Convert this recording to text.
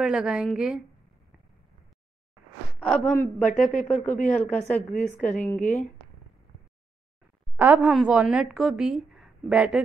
लगाएंगे। अब हम बटर पेपर को भी हल्का सा ग्रीस करेंगे। अब हम वॉलनट को भी बैटर।